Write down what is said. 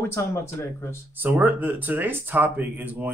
What are we talking about today, Chris? So today's topic is going